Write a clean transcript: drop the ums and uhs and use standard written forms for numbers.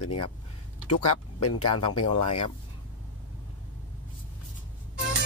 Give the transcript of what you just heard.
ตัวนี้ครับ จุกครับเป็นการฟังเพลงออนไลน์ครับ